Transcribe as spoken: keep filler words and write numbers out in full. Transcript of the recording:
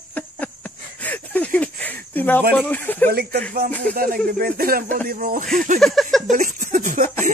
Tinapon. Balik, baliktad pa ang puta, nagbebenta lang po, di po ako. Baliktad pa.